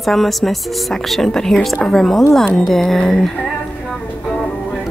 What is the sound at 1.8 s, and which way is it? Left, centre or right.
Speech, centre.